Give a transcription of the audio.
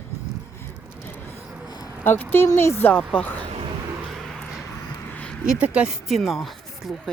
Активний запах. І така стіна, слухай.